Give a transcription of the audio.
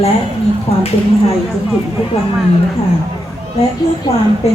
และมีความเป็นไทยจนถึงทุกวันนี้ค่ะ และเพื่อความเป็น